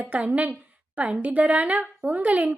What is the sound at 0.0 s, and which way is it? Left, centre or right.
A woman's voice, right.